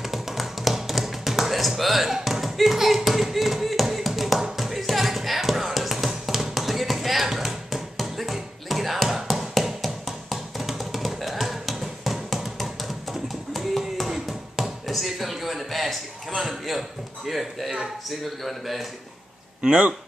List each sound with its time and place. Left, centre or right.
0.0 s tap: centre
1.8 s music: centre
12.5 s tap: centre
16.3 s a man's voice: centre
19.6 s speech: right